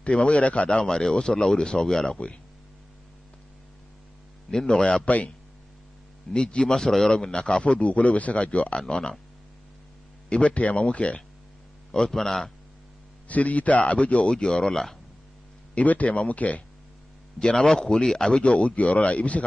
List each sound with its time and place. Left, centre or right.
0.0 s speech: left
0.8 s speech: centre
4.5 s speech: centre
6.3 s speech: centre
8.7 s speech: centre
10.3 s speech: left
11.9 s a man's voice: centre
13.3 s speech: left; by 15.0 s centre
15.7 s speech: left
17.6 s speech: centre; by 19.4 s left